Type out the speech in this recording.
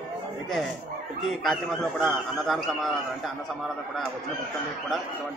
అయితే ప్రతి కార్తీక మాసంలో కూడా అన్నదాన సమారాధన అంటే అన్న సమారాధన కూడా వచ్చిన భక్తులందరికీ కూడా ఇటువంటి.